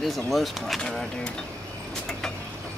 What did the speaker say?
There's a low spot there right there.